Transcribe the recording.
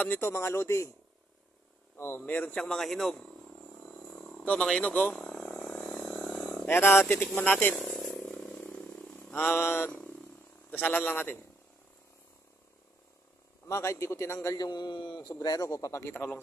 Nito mga lodi. Oh, meron siyang mga hinog. Ito mga hinog oh. Kaya na titikman natin. Dasalan lang natin. Ama, kahit di ko tinanggal yung sombrero ko, papakita ko lang.